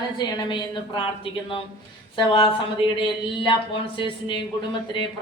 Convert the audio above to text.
ചെയ്യണമേ എന്ന് പ്രാർത്ഥിക്കുന്നു. സേവാസമിതിയുടെ എല്ലാ സ്പോൺസേഴ്സിന്റെയും കുടുംബത്തിലെ.